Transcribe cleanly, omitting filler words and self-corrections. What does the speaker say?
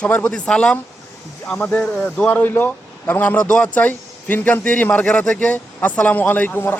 সবার প্রতি সালাম, আমাদের দোয়া রইল এবং আমরা দোয়া চাই ফিনকান্তিরি মার্গেরা থেকে। আসসালামু আলাইকুম।